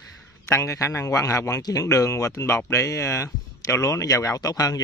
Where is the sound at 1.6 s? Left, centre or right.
Left.